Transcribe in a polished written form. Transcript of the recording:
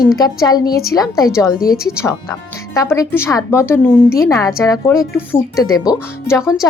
3 cup চাল নিয়েছিলাম, তাই জল দিয়েছি 6 কাপ। তারপরে একটু স্বাদ মতো নুন দিয়ে নাড়াচাড়া করে একটু ফুটতে দেব। যখন